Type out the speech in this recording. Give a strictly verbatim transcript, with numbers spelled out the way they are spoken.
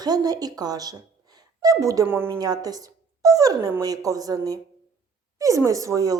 Гена і каже: "Не будемо мінятись, поверни мої ковзани. Візьми свої.